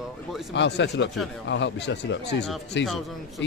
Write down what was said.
I'll set it up for you. I'll help you set it up. It's easy. It's easy.